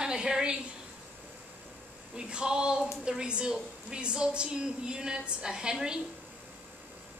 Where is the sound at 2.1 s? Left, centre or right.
Centre.